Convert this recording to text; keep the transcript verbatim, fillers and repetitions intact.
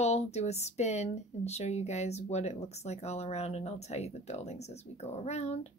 Do a spin and show you guys what it looks like all around, and I'll tell you the buildings as we go around.